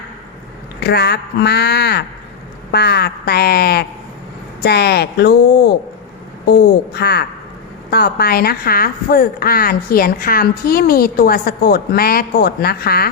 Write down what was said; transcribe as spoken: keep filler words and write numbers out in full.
รักมาก ปากแตก แจกลูก ปลูกผัก ต่อไปนะคะ ฝึกอ่านเขียนคำที่มีตัวสะกดแม่กดนะคะ